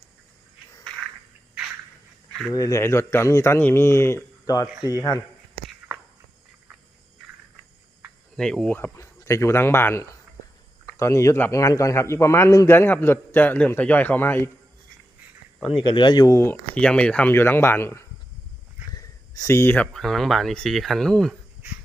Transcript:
ดูเรื่อยๆรถก็มีตอนนี้มีจอดสี่คัน ในอูครับ จะอยู่หลังบ้าน ตอนนี้หยุดหลับงานก่อนครับ อีกประมาณ1 เดือนครับรถจะเริ่มทยอยเข้ามาอีก ตอนนี้ก็เหลืออยู่ที่ยังไม่ได้ทำอยู่หลังบ้าน สี่ครับข้างหลังบ้านอีกสี่คันนู่น